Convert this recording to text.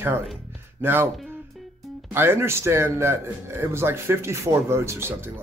County. Now, I understand that it was like 54 votes or something.